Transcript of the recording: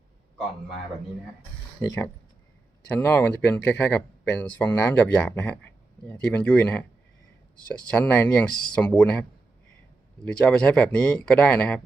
ก่อนมาแบบนี้นะฮะนี่ครับ ชั้นนอกมันจะเป็นคล้ายๆกับเป็นฟองน้ำหยาบๆนะฮะ ที่มันยุ่ยนะฮะ ชั้นในนี่ยังสมบูรณ์นะครับ หรือจะเอาไปใช้แบบนี้ก็ได้นะครับ